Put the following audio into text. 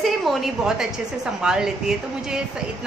मोनी बहुत अच्छे से संभाल लेती है, तो मुझे इतना।